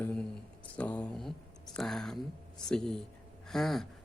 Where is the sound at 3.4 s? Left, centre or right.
Centre.